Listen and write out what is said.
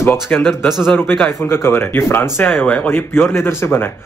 Box के अंदर 10,000 रुपए का आईफोन का कवर है। ये फ्रांस से आया हुआ है और ये प्योर लेदर से बना है।